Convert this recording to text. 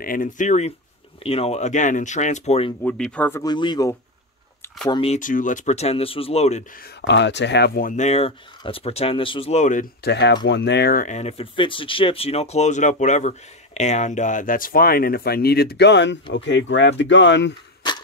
And in theory, you know, again, in transporting, would be perfectly legal for me to, let's pretend this was loaded, to have one there. Let's pretend this was loaded, to have one there. And if it fits, it ships, you know, close it up, whatever. And that's fine. And if I needed the gun, okay, grab the gun.